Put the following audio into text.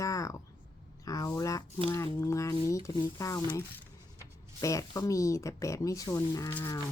9เอาละงานนี้จะมี9ไหม8ก็มีแต่8ไม่ชนอ้าว